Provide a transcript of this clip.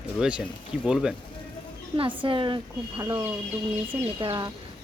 রয়েছেন, কি বলবেন? না স্যার, খুব ভালো উদ্যোগ নিয়েছেন এটা।